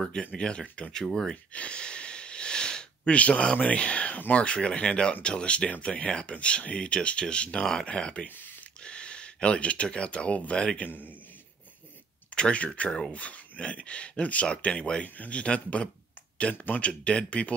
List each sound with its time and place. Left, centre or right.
0.2 s speech: left
1.0 s speech: centre
1.3 s a sound: left
3.2 s speech: left
12.4 s speech: left